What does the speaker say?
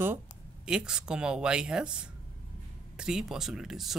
So x comma y has three possibilities. So